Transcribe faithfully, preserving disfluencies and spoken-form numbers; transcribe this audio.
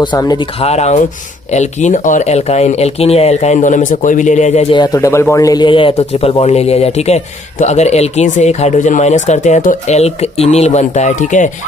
सामने दिखा रहा हूँ एल्कीन और एल्काइन, एल्कीन या एल्काइन दोनों में से कोई भी ले लिया जाए, या तो डबल बॉन्ड ले लिया जाए या तो ट्रिपल बॉन्ड ले लिया जाए, ठीक है। तो अगर एल्कीन से एक हाइड्रोजन माइनस करते हैं तो एल्क इनिल बनता है, ठीक है।